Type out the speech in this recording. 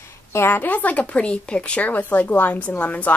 And it has like a pretty picture with like limes and lemons on.